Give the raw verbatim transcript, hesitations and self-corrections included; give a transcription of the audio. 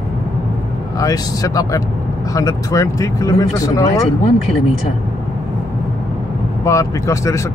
I set up at hundred twenty kilometers an hour. In one kilometer. But because there is a